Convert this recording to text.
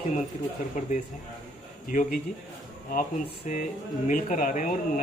मुख्यमंत्री उत्तर प्रदेश हैं योगी जी, आप उनसे मिलकर आ रहे हैं और।